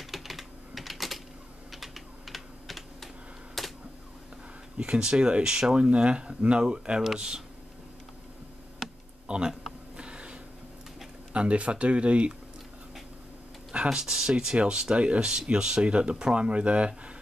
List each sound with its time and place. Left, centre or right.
0.0 s typing: centre
3.6 s a sound: centre
4.7 s speech: centre
9.3 s speech: centre
9.9 s a sound: right
11.3 s speech: right
13.8 s speech: centre